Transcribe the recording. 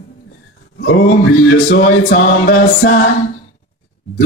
Und wie soll's anders sein?